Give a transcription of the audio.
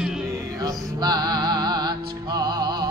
A flat car.